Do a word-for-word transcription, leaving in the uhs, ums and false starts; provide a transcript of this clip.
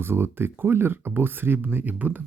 Золотий колір або срібний, і буде.